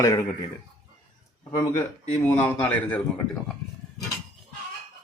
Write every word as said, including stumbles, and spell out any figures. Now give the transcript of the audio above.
നാളികേരം കിട്ടിയിട്ടുണ്ട്. അപ്പോൾ നമുക്ക് ഈ മൂന്നാമത്തെ നാളികേരം ചേർത്ത് കട്ടി നോക്കാം.